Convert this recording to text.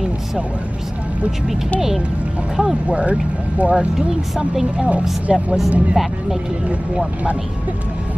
Sewers, which became a code word for doing something else that was in fact making you more money.